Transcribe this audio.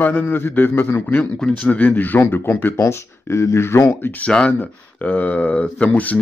Meɛna nenna-t-id aytmaten, nekkni nettnadi les gens de compétence, les gens i yesɛan tamussni.